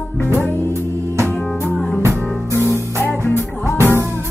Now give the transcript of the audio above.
Break my begging heart.